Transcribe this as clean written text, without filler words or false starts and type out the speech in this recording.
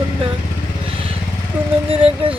না, কোনোদিন একটা।